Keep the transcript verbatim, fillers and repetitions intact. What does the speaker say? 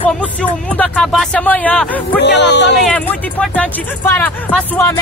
Como se o mundo acabasse amanhã, porque ela também é muito importante para a sua.